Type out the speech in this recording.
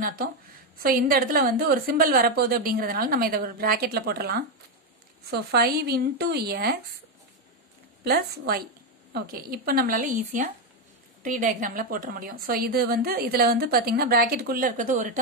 அர்த்தம். ஸோ இந்த இடத்துல வந்து ஒரு சிம்பிள் வரப்போகுது அப்படிங்கிறதுனால நம்ம இதை ஒரு பிராக்கெட்ல போட்டுடலாம். So 5 into x plus y. Okay, இப்போ நம்மளால ஈஸியாக ட்ரீ டயக்ராமில் போட்டுற முடியும். ஸோ இது வந்து இதில் வந்து பார்த்தீங்கன்னா ப்ராக்கெட்டுக்குள்ளே இருக்கிறது ஒரு.